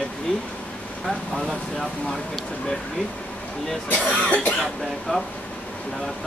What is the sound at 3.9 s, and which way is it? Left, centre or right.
Speech, left.